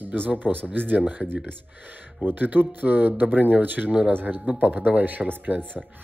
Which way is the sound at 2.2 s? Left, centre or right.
Right.